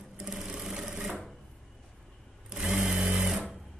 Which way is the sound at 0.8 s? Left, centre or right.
Centre.